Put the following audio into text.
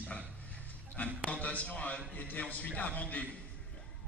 Une plantation a été ensuite amendée.